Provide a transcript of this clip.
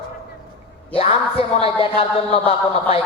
যে আনছে মনে হয় দেখার জন্য বা কোনো পাই।